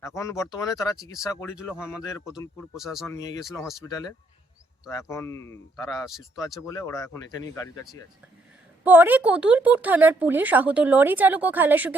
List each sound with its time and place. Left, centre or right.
0.0 s speech: centre
1.5 s speech: centre
3.1 s speech: centre
6.1 s speech: centre
6.6 s speech: centre
8.8 s speech: centre